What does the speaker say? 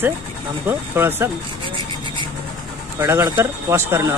हमको थोड़ा सा रगड़ कर वॉश करना।